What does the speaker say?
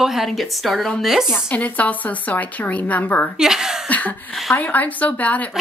Go ahead and get started on this. Yeah, and it's also so I can remember. Yeah. I'm so bad at